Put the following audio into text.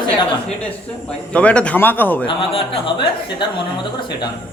সেটা সেট এসছে। তবে একটা ধামাকা হবে। ধামাকা একটা হবে, সে তার মনের মতো করে সেটা আনবে।